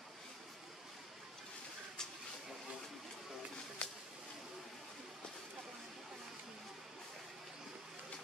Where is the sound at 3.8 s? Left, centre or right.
Left.